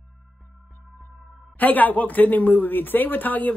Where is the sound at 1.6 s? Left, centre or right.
Left.